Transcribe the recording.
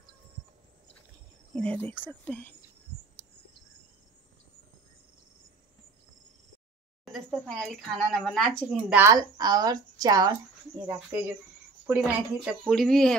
इधर देख सकते हैं। दोस्तों फाइनली खाना ना बना चुकी हूँ, दाल और चावल। ये रख के जो पूड़ी बनाई थी तो पूड़ी भी है।